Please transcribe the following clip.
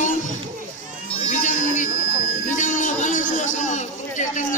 Mijang la bana sua sama.